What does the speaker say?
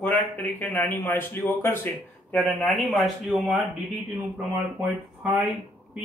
ખોરાક તરીકે નાની માછલીઓ કરશે ત્યારે નાની માછલીઓમાં ડીડીટીનું પ્રમાણ 0.5.